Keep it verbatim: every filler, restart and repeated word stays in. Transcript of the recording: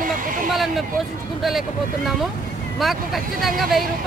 మా కుటుంబాలను మేము పోషించుకుంటలేకపోతున్నాము. మాకు ఖచ్చితంగా వెయ్యి రూపాయలు.